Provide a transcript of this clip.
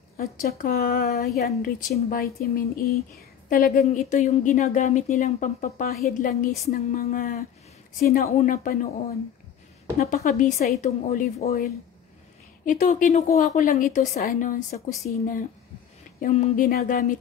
At saka yan, rich in vitamin E. Talagang ito yung ginagamit nilang pampapahid langis ng mga sinauna pa noon. Napakabisa itong olive oil. Ito, kinukuha ko lang ito sa kusina. Yung ginagamit.